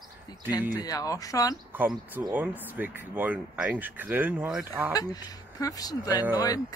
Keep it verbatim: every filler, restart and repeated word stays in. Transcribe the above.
Die kennt ihr ja auch schon. Kommt zu uns. Wir wollen eigentlich grillen heute Abend. Püffchen seinen Äh, neuen